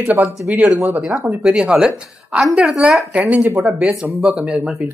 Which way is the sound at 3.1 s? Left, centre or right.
Right.